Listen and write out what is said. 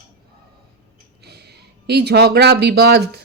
এই ঝগড়া বিবাদ।